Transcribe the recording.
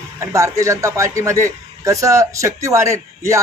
आणि भारतीय जनता पार्टीमध्ये कसं शक्ती वाढेल ही.